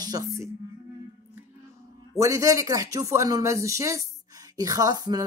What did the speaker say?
الشخصي. ولذلك راح تشوفوا أنه ال masochiste يخاف من.